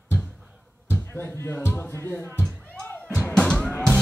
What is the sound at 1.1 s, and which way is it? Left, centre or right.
A man's voice, left.